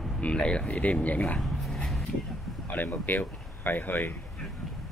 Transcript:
唔理啦，呢啲唔影啦。我哋目標係去。